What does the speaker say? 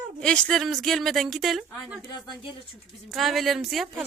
Eşlerimiz gelmeden gidelim. Aynen, birazdan gelir çünkü bizim. Kahvelerimizi yapalım.